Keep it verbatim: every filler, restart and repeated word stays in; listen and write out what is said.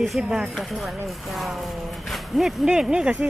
สี่สิบบาทก็ ถั่วนี่เจ้า นี่นี่นี่ก็สี่